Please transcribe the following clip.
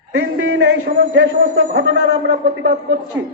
দিন দিন এই সমস্ত যে সমস্ত ঘটনার আমরা প্রতিবাদ করছি।